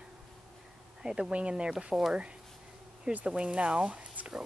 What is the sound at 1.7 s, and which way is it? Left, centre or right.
Speech, centre.